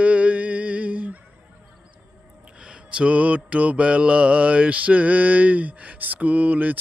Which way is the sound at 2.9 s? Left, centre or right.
Right.